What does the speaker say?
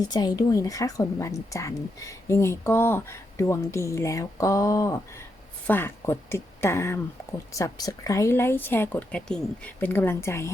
ใจด้วยนะคะ คนวันจันทร์ ยังไงก็ดวงดีแล้วก็ ฝากกดติดตาม กด Subscribe ไลค์แชร์กดกระดิ่ง เป็นกำลังใจ